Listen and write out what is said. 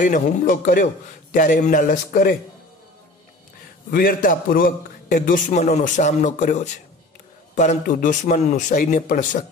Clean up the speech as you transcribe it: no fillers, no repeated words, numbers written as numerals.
હુમલો કર્યો ત્યારે એમના લશ્કરે વીરતાપૂર્વક એ દુશ્મનોનો સામનો કર્યો છે, પરંતુ દુશ્મનનું સૈન્ય પણ.